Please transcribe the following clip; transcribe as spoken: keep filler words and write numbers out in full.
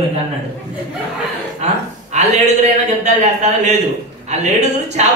అన్నాడు. వాళ్ళు ఏడుగురైనా యుద్ధాలు చేస్తారా? లేదు, వాళ్ళు ఏడుగురు చేప.